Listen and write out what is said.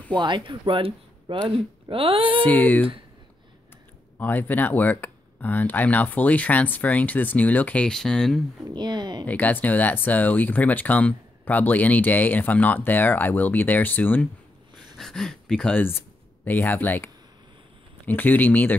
Why? Run, run, run! So, I've been at work, and I'm now fully transferring to this new location. Yeah. You guys know that, so you can pretty much come probably any day, and if I'm not there, I will be there soon. Because they have, like, including me, there's